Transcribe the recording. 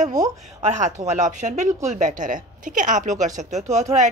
वो और हाथों वाला ऑप्शन बिल्कुल बेटर है, ठीक है। आप लोग कर सकते हो, थोड़ा थोड़ा।